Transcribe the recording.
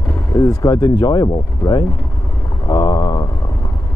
This is quite enjoyable, right?